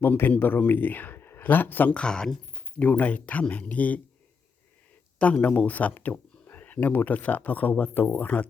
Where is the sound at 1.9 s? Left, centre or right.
Centre.